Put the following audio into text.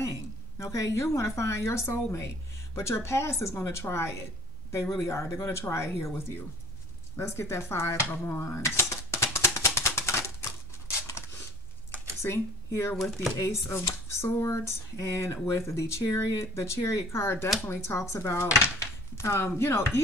Okay, you want to find your soulmate, but your past is going to try it. They really are. They're going to try it here with you. Let's get that Five of Wands. See, here with the Ace of Swords and with the Chariot. The Chariot card definitely talks about, you know,